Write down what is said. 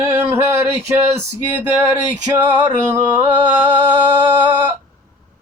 Herkes gider kârına.